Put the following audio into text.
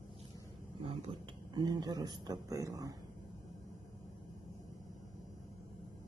Мабуть, не дорозтопила.